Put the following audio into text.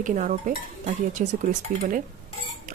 किनारों पे, ताकि अच्छे से क्रिस्पी बने।